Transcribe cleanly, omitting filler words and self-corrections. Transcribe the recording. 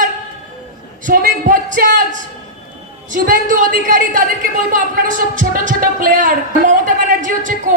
শমীক ভট্টাচার্য, শুভেন্দু অধিকারী, তাদেরকে বলবো আপনারা সব ছোট ছোট প্লেয়ার। মমতা ব্যানার্জি হচ্ছে।